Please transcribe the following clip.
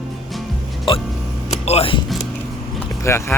โอ๊ย โอ๊ย เพื่อค่